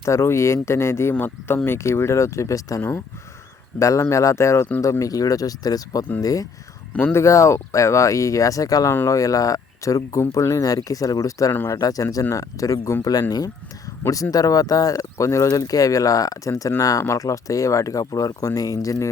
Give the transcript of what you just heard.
ఏంటనేది మొత్తం మీకు ఈ వీడియోలో చూపిస్తాను. బెల్లం ఎలా తయారవుతుందో మీకు ఈ వీడియో చూసి తెలిసిపోతుంది. ముందుగా ఈ వేసవికాలంలో ఇలా చెరుకు గుంపుల్ని నరికేసి అలా గుడుస్తారనమాట. చిన్న చిన్న చెరుకు గుంపులన్నీ ఉడిసిన తర్వాత కొన్ని రోజులకి అవి ఇలా చిన్న చిన్న మొలకలు వస్తాయి. వాటికి అప్పటి వరకు కొన్ని ఇంజిన్.